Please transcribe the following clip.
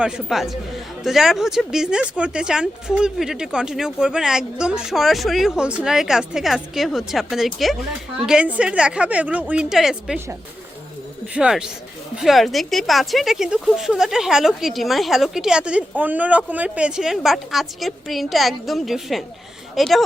505। তো যারা হচ্ছে বিজনেস করতে চান, ফুল ভিডিওটি কন্টিনিউ করবেন। একদম সরাসরি হোলসেলারের কাছ থেকে আজকে হচ্ছে আপনাদেরকে গেঞ্জের দেখাবো, এগুলো winter special. Viewers দেখতেই পাচ্ছেন, এটা কিন্তু খুব সুন্দর একটা হ্যালো কিটি, মানে হ্যালো কিটি এতদিন অন্য রকমের পেয়েছিলেন, বাট আজকের প্রিন্টটা একদম ডিফারেন্ট। এটা।